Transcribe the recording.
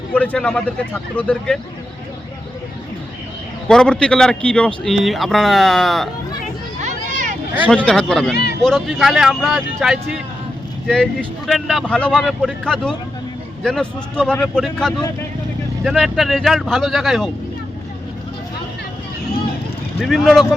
করেছেন আমাদেরকে, ছাত্রদেরকে। পরবর্তীকালে আর কি ব্যবস্থা আপনারা সহযোগিতার হাত বাড়াবেন? পরবর্তীকালে আমরা চাইছি যে স্টুডেন্টরা ভালোভাবে পরীক্ষা দুক, যেন সুষ্ঠুভাবে পরীক্ষা দুক, যেন একটা রেজাল্ট ভালো জায়গায় হোক। বিভিন্ন রকম।